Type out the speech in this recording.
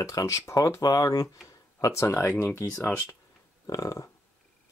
Der Transportwagen hat seinen eigenen Gießast.